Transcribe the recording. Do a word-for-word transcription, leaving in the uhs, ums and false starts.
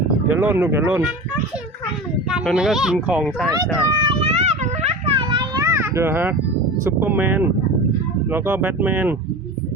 เดี๋ยวล่นลูกเดี๋ยวล่น มันก็คิงคองเหมือนกัน ตัวนั้นก็คิงคองใช่ใช่ อะไรอ่ะดูฮักอะไรอ่ะ The Hulk ซูเปอร์แมน แล้วก็แบทแมน